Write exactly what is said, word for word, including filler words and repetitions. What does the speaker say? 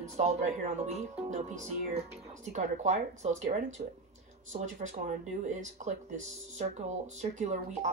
Installed right here on the Wii, no P C or S D card required, so let's get right into it. So what you're first going to do is click this circle, circular Wii